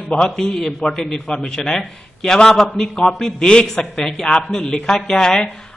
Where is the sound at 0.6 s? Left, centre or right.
Centre.